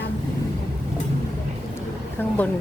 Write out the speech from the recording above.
ข้างบน